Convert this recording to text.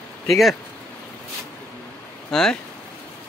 ठीक है। हैं?